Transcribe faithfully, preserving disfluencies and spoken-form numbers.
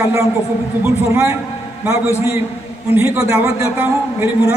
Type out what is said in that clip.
अल्लाह उनको कबूल फरमाए। मैं अब उसी उन्हीं को दावत देता हूँ। मेरी मुराद।